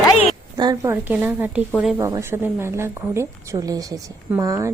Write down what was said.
তারপর কেনাকাটি করে বাবার সাথে মেলা ঘুরে চলে এসেছি। মা।